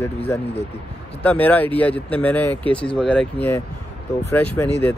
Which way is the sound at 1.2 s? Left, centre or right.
Centre.